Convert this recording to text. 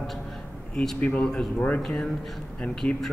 Each people is working and keep.